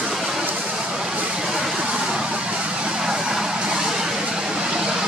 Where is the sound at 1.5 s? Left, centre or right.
Centre.